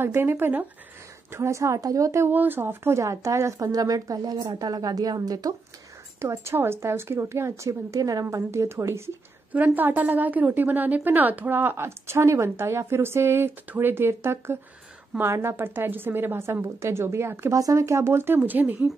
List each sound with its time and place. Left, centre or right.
0.0 s a woman's voice: right
1.3 s a woman's voice: right
2.2 s a woman's voice: right
3.0 s a woman's voice: right
6.2 s a woman's voice: right
6.5 s a woman's voice: right
8.5 s a woman's voice: right
9.5 s a woman's voice: right
17.5 s a woman's voice: right